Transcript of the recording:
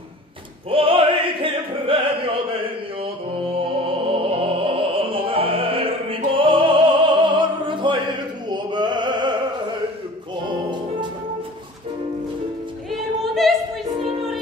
Poiché il premio del mio dono è riporto il tuo bel cor. E modesto il signore.